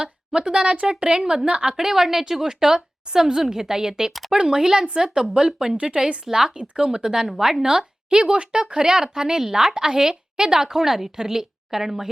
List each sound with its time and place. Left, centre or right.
0.0 s speech: right
1.5 s speech: right
1.7 s a woman's voice: centre; by 6.2 s right
6.2 s speech: centre
9.7 s a woman's voice: right